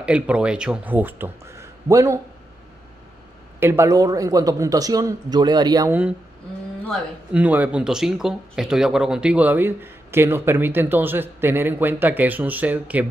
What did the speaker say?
El provecho justo. Bueno, el valor en cuanto a puntuación, yo le daría un 9. 9.5. Estoy de acuerdo contigo, David, que nos permite entonces tener en cuenta que es un set que